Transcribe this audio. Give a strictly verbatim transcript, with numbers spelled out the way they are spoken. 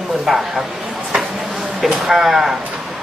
หมื่นบาทครับ เป็นค่า